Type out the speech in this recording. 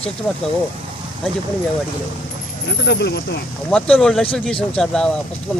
ఇష్టపడతాము అని చెప్పి మేము అడిగినాము. ఎంత డబ్బులు మొత్తం? మొత్తం 2 లక్షలు తీసాం సార్ ఆ పుస్తకం.